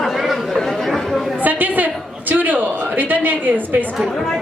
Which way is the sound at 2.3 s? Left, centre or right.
Right.